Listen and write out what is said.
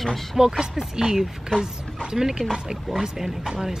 Well, Christmas Eve, because Dominicans, like, well, Hispanics, a lot of